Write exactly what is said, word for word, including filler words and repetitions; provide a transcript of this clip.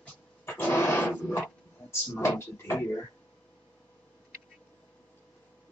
That's mounted here.